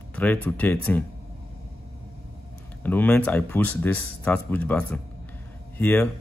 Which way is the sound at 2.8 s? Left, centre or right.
Centre.